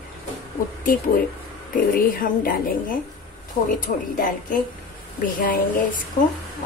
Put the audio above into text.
उतनी प्यूरी हम डालेंगे, थोड़ी थोड़ी डाल के भिगाएंगे इसको।